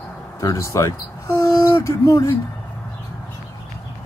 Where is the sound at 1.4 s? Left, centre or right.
Left.